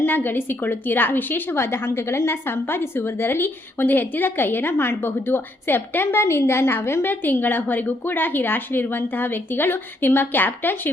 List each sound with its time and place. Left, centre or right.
0.0 s a woman's voice: left
7.1 s a woman's voice: left